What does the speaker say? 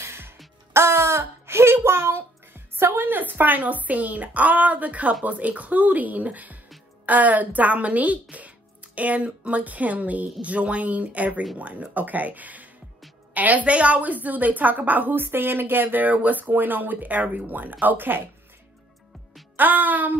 He won't. So in this final scene, all the couples, including Dominique and Mackinley, join everyone. Okay. As they always do, they talk about who's staying together, what's going on with everyone. Okay.